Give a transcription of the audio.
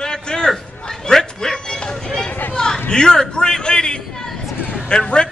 Back there, Rick Witt. You're a great lady. And Rick.